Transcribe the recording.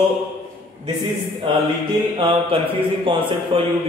This is a little confusing concept for you.